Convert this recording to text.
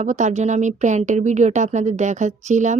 তার জন্য আমি প্যান্টের ভিডিওটা আপনাদের দেখাচ্ছিলাম।